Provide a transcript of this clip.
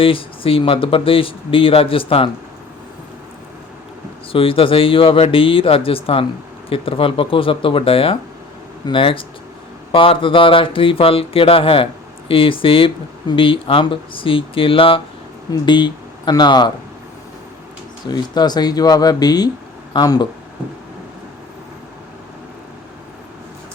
C Madhya Pradesh, D Rajasthan. سو اس دا صحیح جواب ہے ڈی راجستھان، کھیترپھل پکھوں سب توں وڈا آ۔ نیکسٹ، بھارت دا راشٹری پھل کیہڑا ہے؟ اے سیب، بی امب، سی کیلا، ڈی انار۔ سو اس دا صحیح جواب ہے بی امب۔